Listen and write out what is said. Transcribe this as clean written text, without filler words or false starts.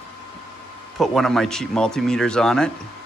Put one of my cheap multimeters on it.